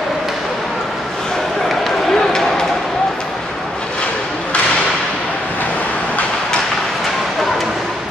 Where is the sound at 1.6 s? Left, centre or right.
Centre.